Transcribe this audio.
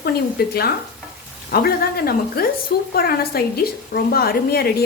பண்ணி விட்டுக்கலாம். அவ்வளோதாங்க, நமக்கு சூப்பரான சைட் டிஷ் ரொம்ப அருமையாக ரெடி.